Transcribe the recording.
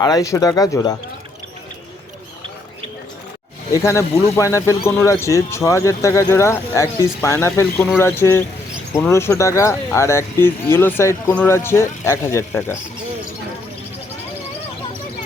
250 টাকা জোড়া। এখানে blue pineapple conure আছে 6000 টাকা জোড়া। এক piece pineapple conure আছে 1500 টাকা, আর এক piece yellow side conure আছে 1000 টাকা।